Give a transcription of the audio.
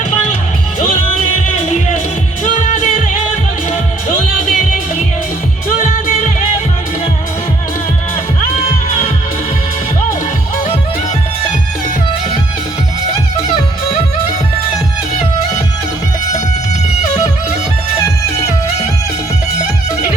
পাগলা দোলা দে রে, দোলা দে রে পাগলা, দোলা দে রে, দোলা দে রে পাগলা।